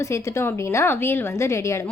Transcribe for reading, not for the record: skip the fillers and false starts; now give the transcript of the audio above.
சேர்த்துட்டோம் அப்படின்னா அவியல் வந்து ரெடி ஆகிடும்.